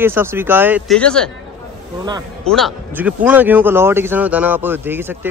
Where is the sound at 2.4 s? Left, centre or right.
Centre.